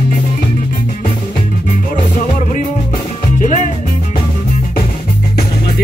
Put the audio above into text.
Puro sabor, primo. Chile.